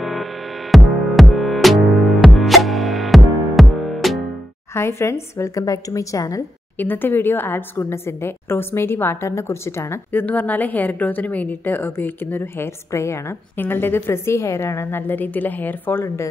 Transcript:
Hi friends, welcome back to my channel. ഇന്നത്തെ video Alps ഗുഡ്നസിന്റെ Rosemary വാട്ടറിനെ കുറിച്ചിട്ടാണ്. ഇതെന്ന് പറഞ്ഞാൽ ഹെയർ ഗ്രോത്തിന് വേണ്ടിയിട്ട് ഉപയോഗിക്കുന്ന ഒരു ഹെയർ സ്പ്രേ ആണ്. നിങ്ങളുടേത് ഫ്രിസി ഹെയർ ആണ്, നല്ല രീതിയിൽ ഹെയർ ഫോൾ ഉണ്ട്.